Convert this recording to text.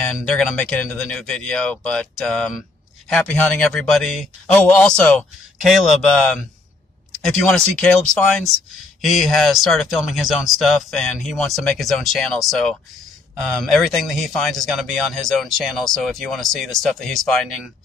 And they're going to make it into the new video. But happy hunting, everybody. Oh, also, Kayleb, if you want to see Caleb's finds, he has started filming his own stuff, and he wants to make his own channel. So everything that he finds is going to be on his own channel. So if you want to see the stuff that he's finding,